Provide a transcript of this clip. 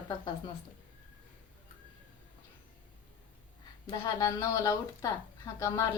तपास नसतो. 10ला 9ला उठता, हाका मारल्या.